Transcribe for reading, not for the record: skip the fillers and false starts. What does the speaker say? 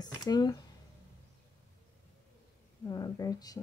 Assim. Abertinho.